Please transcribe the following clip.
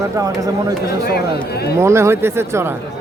আমার কাছে মনে হইতেছে চড়া আর কি। মনে হইতেছে চড়া।